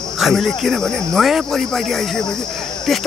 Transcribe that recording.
हामीले किनभने नयाँ परिपाटी आइसकेपछि त्यस्ता।